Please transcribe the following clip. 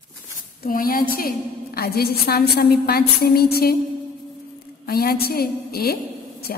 તો અહીંયા છે આજે જે સામસામી 5 સેમી છે, અહીંયા છે એ.